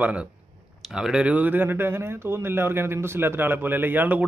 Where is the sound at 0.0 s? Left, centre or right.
Centre.